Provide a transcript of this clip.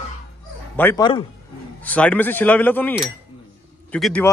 भाई पारुल, साइड में से छिला विला तो नहीं है? क्योंकि दीवार।